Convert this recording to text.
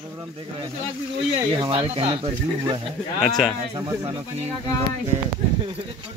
Programme देख रहे हैं, ये हमारे कहने पर ही हुआ है। अच्छा। ऐसा मत मानो कि इन लोग के।